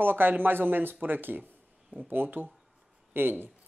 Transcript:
Colocar ele mais ou menos por aqui, um ponto N.